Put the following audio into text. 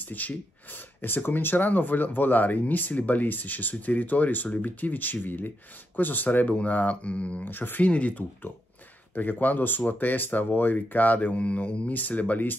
E se cominceranno a volare i missili balistici sui territori, sugli obiettivi civili, questo sarebbe una cioè fine di tutto, perché quando sulla testa a voi vi cade un missile balistico,